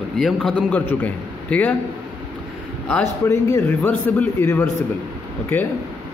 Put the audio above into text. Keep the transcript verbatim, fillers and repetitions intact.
ये हम ख़त्म कर चुके हैं, ठीक है। आज पढ़ेंगे reversible irreversible, okay.